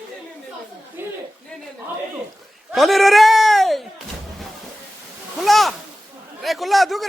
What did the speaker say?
కొలిరు రే కుల్లా, రే కుల్లా దూకు.